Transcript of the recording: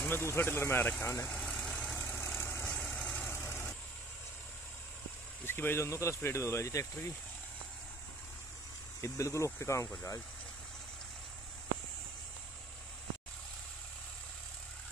मैं दूसरा टिलर में आ रखा है। इसकी भाई दोनों क्लच प्लेट बदलवाई जी ट्रैक्टर की, ये बिल्कुल ओके काम कर रहा है।